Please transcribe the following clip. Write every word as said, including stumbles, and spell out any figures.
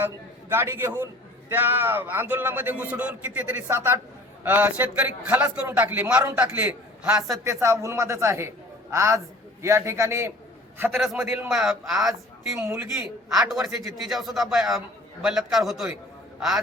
गाडी घेऊन त्या आंदोलनामध्ये घुसडून कितीतरी सात आठ अ, शेतकरी खलास करून टाकले, मारून टाकले. हा सत्तेचा उन्मादच आहे. आज या ठिकाणी हाथरसमधील म- आज ती मुलगी आठ वर्षाची, तिच्यावर सुद्धा ब- बलात्कार होतोय आज.